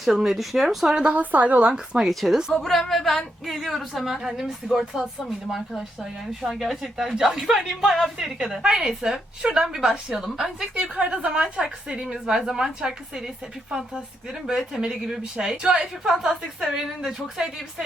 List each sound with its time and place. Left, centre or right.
0.0 s speech: centre
1.1 s a woman's voice: right
1.7 s a woman's voice: centre
2.0 s a woman's voice: centre
8.6 s a woman's voice: centre
10.8 s a woman's voice: right
14.8 s a woman's voice: centre